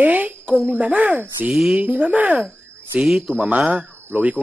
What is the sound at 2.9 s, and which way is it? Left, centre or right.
Speech, centre.